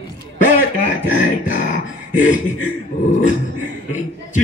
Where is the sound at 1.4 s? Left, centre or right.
Left.